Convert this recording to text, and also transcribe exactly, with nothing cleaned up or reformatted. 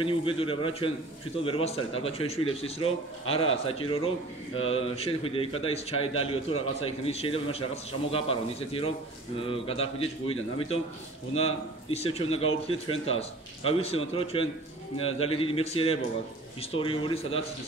ჩვენი უბედურება რა ჩვენ თვითონ ვერ ვასწავლეთ, ალბათ ჩვენ შვილებს ის, რომ არაა საჭირო, რომ შეხვიდე იქა და ის ჩაედალიო თუ რაღაცა იქნება, ის შეიძლება მაშინ რაღაცა ჩამოგაპარონ ისეთი, რომ გადახვიდე ჭკუიდან. ამიტომ უნდა ისევ ჩვენ უნდა გავუფრთხილდეთ ჩვენ თავს. გავიხსენოთ, რომ ჩვენ ძალიან დიდი მეხსიერება გვაქვს ისტორიული, სადაც.